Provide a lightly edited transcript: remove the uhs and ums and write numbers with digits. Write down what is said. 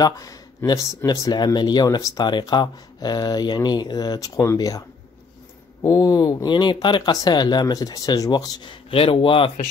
نفس العملية ونفس الطريقة يعني تقوم بها. ويعني طريقه سهلة ما تحتاج وقت، غير هو فاش.